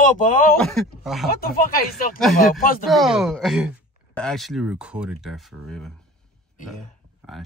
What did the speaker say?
Bro. What the fuck are you talking about? Pause the video. I actually recorded that for real. Yeah. I